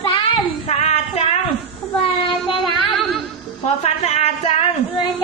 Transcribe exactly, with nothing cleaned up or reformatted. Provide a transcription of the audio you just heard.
สะอาดจัง ฟอฟันสะอาดจัง